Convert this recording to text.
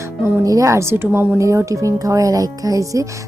মামুনিরা, আর ছোটো মামুনিরাও টিফিন খাওয়াই রাখা হয়েছে।